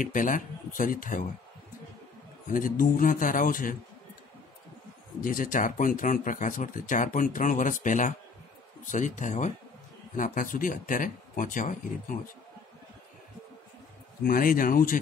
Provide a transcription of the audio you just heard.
પહેલાં ઉત્સર્જિત થયો હોય. અને જે દૂરના તારાઓ છે, જે છે 4.3 પ્રકાશ વર્ષ, 4.3 વર્ષ પહેલાં ઉત્સર્જિત થયા હોય અને આપણા સુધી અત્યારે પહોંચ્યા હોય, એ રીતનું હોય છે. મારે એ જાણવું છે.